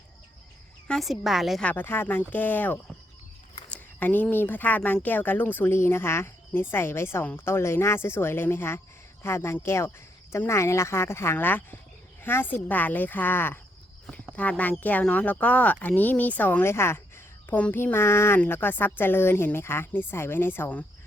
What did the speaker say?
50 บาทเลยค่ะ พระธาตุบางแก้ว อันนี้มีพระธาตุบางแก้วกับลุงสุรีนะคะ นี่ใส่ไว้สองต้นเลยหน้าสวยๆเลยไหมคะธาตุบางแก้วจำหน่ายในราคากระถางละ 50 บาทเลยค่ะ ธาตุบางแก้วเนาะแล้วก็อันนี้มีสองเลยค่ะ พรหมพิมานแล้วก็ทรัพย์เจริญเห็นไหมคะนี่ใส่ไว้ในสอง